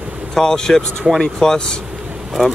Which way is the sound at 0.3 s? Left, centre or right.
Centre.